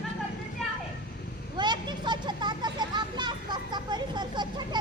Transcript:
गरजेचे आहे. वैयक्तिक स्वच्छता तसेच आपल्या आसपासचा परिसर स्वच्छ.